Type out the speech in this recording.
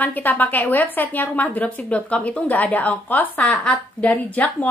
Kita pakai websitenya rumahdropship.com itu nggak ada ongkos saat dari Jakmo